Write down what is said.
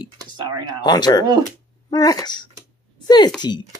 Just not right now. Haunter. Maracas. Zesty.